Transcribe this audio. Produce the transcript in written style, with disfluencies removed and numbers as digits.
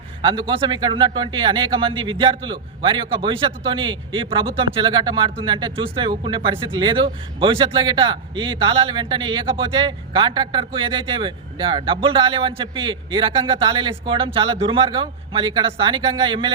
అందుకోసం ఇక్కడ ఉన్నటువంటి అనేక మంది విద్యార్థులు వారి యొక్క భవిష్యత్తుతోని ఈ ప్రభుత్వం చెలగాట మారుతుంది అంటే చూస్తే ఊరుకునే పరిస్థితి లేదు. భవిష్యత్తులో గిట ఈ తాళాలు వెంటనే వేయకపోతే కాంట్రాక్టర్కు ఏదైతే డబ్బులు రాలేవని చెప్పి ఈ రకంగా తాళాలు వేసుకోవడం చాలా దుర్మార్గం. మళ్ళీ ఇక్కడ స్థానికంగా ఎమ్మెల్యే.